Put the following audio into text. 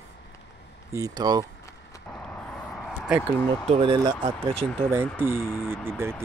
Heathrow. Ecco il motore della A320 di British.